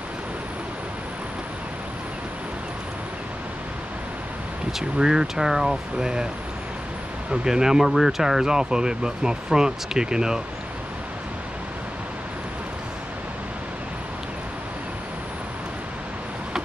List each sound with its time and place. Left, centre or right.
4.7 s speech: centre
7.2 s speech: centre